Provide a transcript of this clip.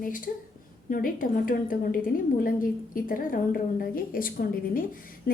Next ನೋಡಿ, tomato ಹಣ್ಣು ತೊಗೊಂಡಿದ್ದೀನಿ. ಮೂಲಂಗಿ ಈ ಥರ ರೌಂಡ್ ರೌಂಡಾಗಿ ಹೆಚ್ಕೊಂಡಿದ್ದೀನಿ.